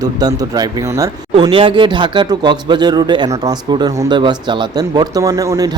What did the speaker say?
দুর্দান্ত ড্রাইভিং ওনার। উনি আগে ঢাকা টু কক্সবাজার রুটে এনা ট্রান্সপোর্টের হুন্দাই বাস চালাতেন। বর্তমানে উনি